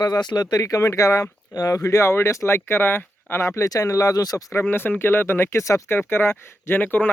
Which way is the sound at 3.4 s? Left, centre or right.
Left.